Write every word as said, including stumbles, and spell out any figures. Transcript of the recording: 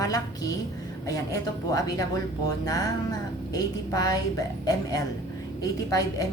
Malaki. Ayan, ito po, available po ng eighty-five milliliters. eighty-five.